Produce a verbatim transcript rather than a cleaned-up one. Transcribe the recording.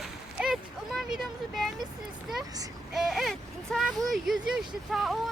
Evet, umarım videomuzu beğenmişsinizdir. Ee, evet, insanlar burada yüzüyor işte ta o.